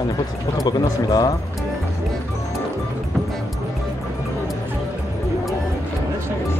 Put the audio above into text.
네, 포토콜 끝났습니다.